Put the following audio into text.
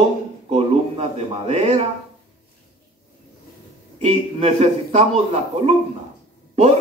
Columnas de madera. Y necesitamos la columna.